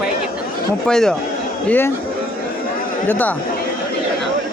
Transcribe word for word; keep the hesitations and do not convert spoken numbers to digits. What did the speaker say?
ముప్పై ఐదు. ఏ జత?